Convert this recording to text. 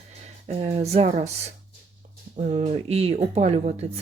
Зараз і опалювати.